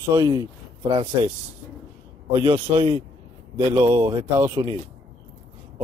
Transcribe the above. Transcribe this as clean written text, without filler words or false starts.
Soy francés, o yo soy de los Estados Unidos.